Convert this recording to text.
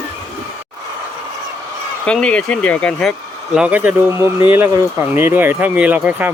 ฝั่งนี้ก็เช่นเดียวกันครับ เราก็จะดูมุมนี้แล้วก็ดูฝั่งนี้ด้วย ถ้ามีเราค่อยข้าม